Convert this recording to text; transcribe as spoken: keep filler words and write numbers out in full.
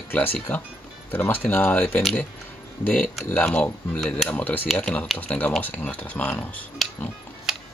Clásica, pero más que nada depende de la, de la motricidad que nosotros tengamos en nuestras manos, ¿no?